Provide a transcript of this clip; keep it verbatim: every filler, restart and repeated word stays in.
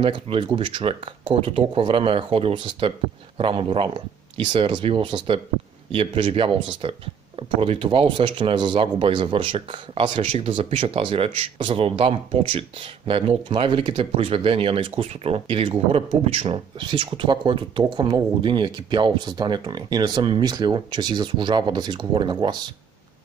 Не като да изгубиш човек, който толкова време е ходил с теб рамо до рамо и се е развивал с теб и е преживявал с теб. Поради това усещане за загуба и завършек, аз реших да запиша тази реч, за да отдам почит на едно от най-великите произведения на изкуството и да изговоря публично всичко това, което толкова много години е кипяло в съзнанието ми и не съм мислил, че си заслужава да се изговори на глас.